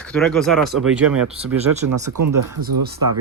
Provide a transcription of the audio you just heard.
Którego zaraz obejdziemy. Ja tu sobie rzeczy na sekundę zostawię.